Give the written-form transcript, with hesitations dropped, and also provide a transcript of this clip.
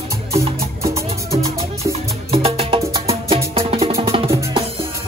(no speech)